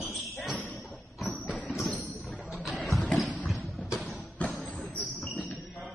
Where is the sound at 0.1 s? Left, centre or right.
Centre.